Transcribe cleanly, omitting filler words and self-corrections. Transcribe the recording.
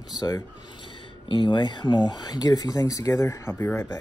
So anyway, I'm gonna get a few things together. I'll be right back.